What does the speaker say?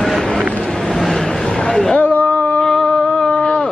Hello.